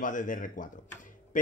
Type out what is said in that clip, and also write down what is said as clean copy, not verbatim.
DDR4.